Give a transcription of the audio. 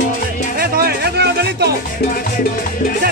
Eso es, Joselito.